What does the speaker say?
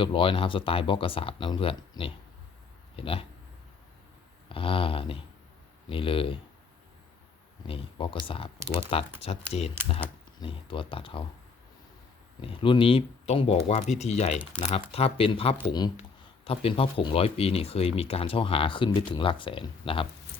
รียบร้อยนะครับ สไตล์บล็อกกระสาบนะเพื่อนๆนี่ เห็นไหม นี่เลย นี่บล็อกกระสาบตัวตัดชัดเจนนะครับนี่ตัวตัดเขา นี่รุ่นนี้ต้องบอกว่าพิธีใหญ่นะครับ ถ้าเป็นพระผง100 ปีนี่เคยมีการเช่าหาขึ้นไปถึงหลักแสนนะครับ